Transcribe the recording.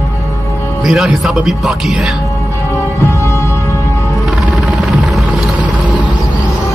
मेरा हिसाब अभी बाकी है।